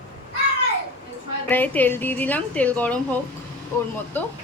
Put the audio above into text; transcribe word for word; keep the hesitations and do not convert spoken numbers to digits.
কড়াইয়ে তেল দিয়ে দিলাম, তেল গরম হোক ওর মতো।